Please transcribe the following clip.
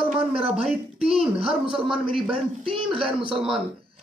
मेरा भाई तीन, हर मुसलमान मेरी बहन तीन गैर मुसलमान।